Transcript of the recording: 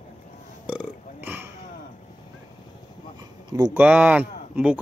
Bukan.